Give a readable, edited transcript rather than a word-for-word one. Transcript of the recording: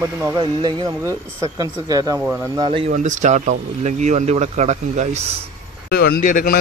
പറ്റും നോക്കാം. ഇല്ലെങ്കിൽ നമുക്ക് സെക്കൻഡ്സ് കയറ്റാൻ പോകണം, എന്നാലേ ഈ വണ്ടി സ്റ്റാർട്ടാവും. ഇല്ലെങ്കിൽ ഈ വണ്ടി ഇവിടെ കിടക്കും ഗൈസ്. വണ്ടി എടുക്കണ.